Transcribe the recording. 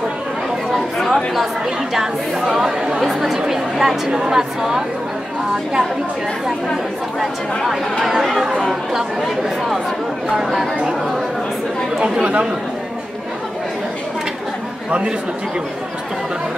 Perform छ, plus baby dance छ। यसपछि फेरि प्लाटिनममा छ, त्यहाँ पनि हुन्छ। प्लाटिनममा अहिले नयाँ क्लब खोलेको छ हजुरको दरबार। कम्तीमा जाउँ न, भनिदिनुहोस् न के के हुन्छ, कस्तो खतरा खतरा।